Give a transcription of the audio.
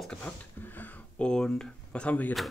Ausgepackt. Und was haben wir hier drin?